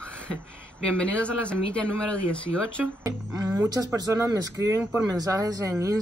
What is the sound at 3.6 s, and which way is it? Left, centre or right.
Speech, right.